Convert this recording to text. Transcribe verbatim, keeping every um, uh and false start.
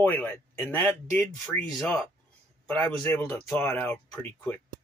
Toilet, and that did freeze up, but I was able to thaw it out pretty quick.